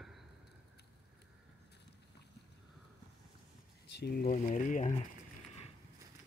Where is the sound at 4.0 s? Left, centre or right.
Left.